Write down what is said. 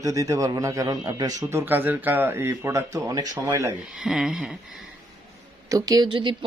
দিতে পারবো না, কারণ আপনার সুতোর কাজের এই প্রোডাক্ট তো অনেক সময় লাগে। হ্যাঁ হ্যাঁ, তো কেউ যদি